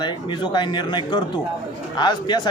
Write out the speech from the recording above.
मी जो काही निर्णय करतो आज त्यासाठी.